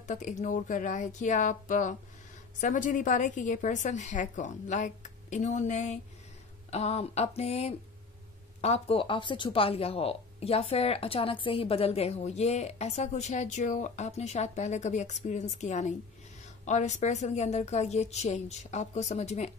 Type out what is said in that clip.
तक इग्नोर कर रहा है कि आप समझ ही नहीं पा रहे कि ये पर्सन है कौन। लाइक इन्होंने अपने आप को आपसे छुपा लिया हो या फिर अचानक से ही बदल गए हो। ये ऐसा कुछ है जो आपने शायद पहले कभी एक्सपीरियंस किया नहीं और इस पर्सन के अंदर का ये चेंज आपको समझ में।